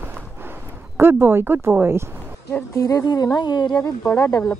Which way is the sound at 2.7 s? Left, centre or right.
Left.